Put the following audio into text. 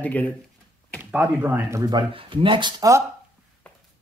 To get it. Bobby Bryant, everybody. Next up,